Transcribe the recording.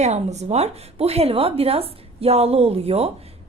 Yağımız var. Bu helva biraz yağlı oluyor.